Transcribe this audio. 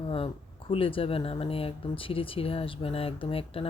খুলে যাবে না, মানে একদম ছিঁড়ে ছিঁড়ে আসবে না, একদম একটানা।